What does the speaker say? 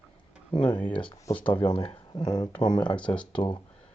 No i jest postawiony. Tu mamy access to.